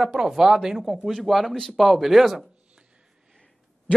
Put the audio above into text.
Aprovado aí no concurso de Guarda Municipal, beleza? De